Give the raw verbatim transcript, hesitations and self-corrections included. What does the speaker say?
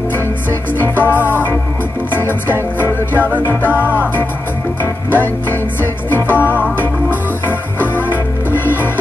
nineteen sixty-four, see 'em skank through the Challenger door. nineteen sixty-four.